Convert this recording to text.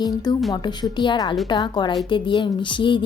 কিন্তু মটরশুঁটি আর আলুটা কড়াইতে দিয়ে মিশিয়েই।